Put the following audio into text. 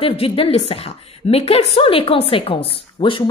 جدا للصحة. Mais quelles sont les conséquences؟ واش هما؟